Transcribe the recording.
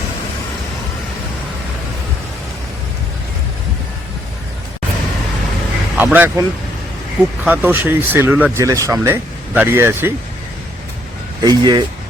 আমরা এখন কুখ্যাত সেই সেলুলার জেলের সামনে দাঁড়িয়ে আছি। এই যে